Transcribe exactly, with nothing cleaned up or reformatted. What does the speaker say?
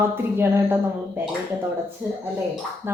കാത്തിരിക്കുകയാണ് കേട്ടോ. നമ്മൾ പെരയൊക്കെ തുടച്ച് അല്ലേ.